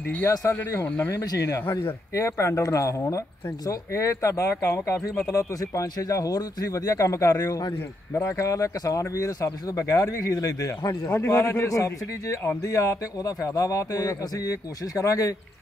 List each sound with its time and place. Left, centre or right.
0.3 s a man's voice: left
8.1 s a man's voice: left